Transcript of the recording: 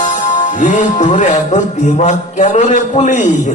এ তোর এত দিমাগ কেন রে পুলি?